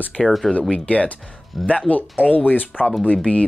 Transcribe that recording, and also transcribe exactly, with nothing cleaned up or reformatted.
character that we get, that will always probably be.